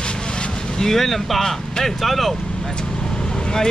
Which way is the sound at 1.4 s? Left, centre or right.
Centre.